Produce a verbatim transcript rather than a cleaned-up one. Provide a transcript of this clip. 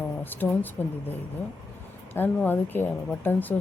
Stones ಬಂದಿದೆ ಇದು. ನಾನು ಅದಕ್ಕೆ ಬಟನ್ಸು.